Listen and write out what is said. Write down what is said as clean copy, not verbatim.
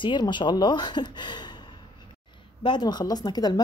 كتير ما شاء الله. بعد ما خلصنا كده.